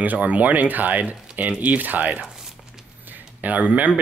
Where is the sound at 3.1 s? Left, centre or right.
Right.